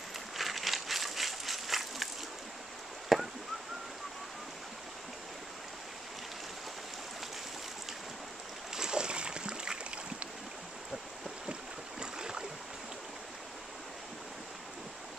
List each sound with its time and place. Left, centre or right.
0.4 s a sound: centre
3.1 s chop: centre
8.7 s boat: centre
12.0 s boat: right